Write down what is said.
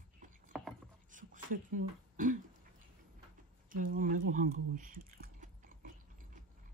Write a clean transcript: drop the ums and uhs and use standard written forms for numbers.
即席の枝豆ご飯が美味しい。